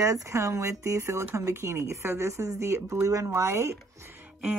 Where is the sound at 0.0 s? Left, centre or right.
Right.